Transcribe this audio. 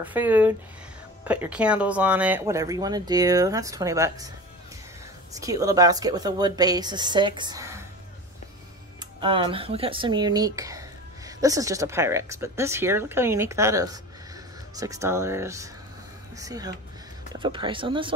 Food, put your candles on it, whatever you want to do. That's 20 bucks. It's a cute little basket with a wood base is $6. We got some unique, this is just a Pyrex, but this here, look how unique that is. $6. Let's see how, do I have a price on this